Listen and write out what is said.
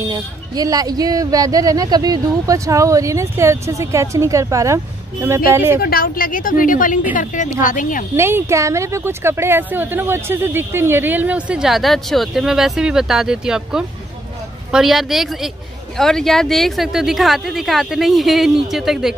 ये वेदर है ना, कभी धूप और छाँव हो रही है ना, इसलिए अच्छे से कैच नहीं कर पा रहा। तो मैं पहले किसी को डाउट लगे तो वीडियो कॉलिंग भी करके दिखा देंगे हम। नहीं, कैमरे पे कुछ कपड़े ऐसे होते हैं ना, वो अच्छे से दिखते नहीं है, रियल में उससे ज़्यादा अच्छे होते हैं। मैं वैसे भी बता देती हूँ आपको। और यार देख सकते हो, दिखाते दिखाते नहीं ये नीचे तक देखो।